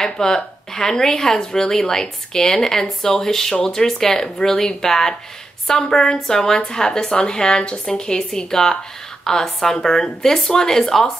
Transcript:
But Henry has really light skin, and so his shoulders get really bad sunburn, so I wanted to have this on hand just in case he got sunburn. This one is also